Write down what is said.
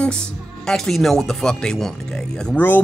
actually know what the fuck they want, okay? Like, real